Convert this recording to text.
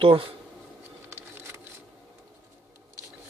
То.